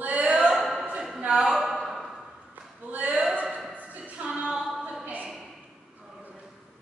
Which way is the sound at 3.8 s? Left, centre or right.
Right.